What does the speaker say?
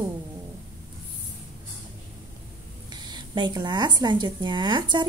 Baiklah, selanjutnya cari